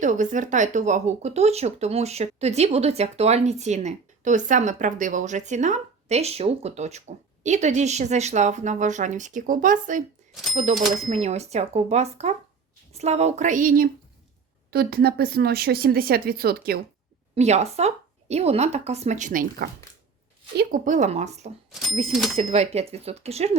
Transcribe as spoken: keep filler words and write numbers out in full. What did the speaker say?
Ви звертайте увагу у куточок, тому що тоді будуть актуальні ціни. Тобто саме правдива вже ціна, те, що у куточку. І тоді ще зайшла в Новожанівські ковбаси. Сподобалась мені ось ця ковбаска. Слава Україні! Тут написано, що сімдесят відсотків м'яса, і вона така смачненька. І купила масло вісімдесят два і п'ять відсотка жирності.